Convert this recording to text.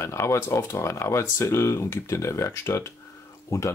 Arbeitsauftrag, einen Arbeitszettel und gibt den der Werkstatt und dann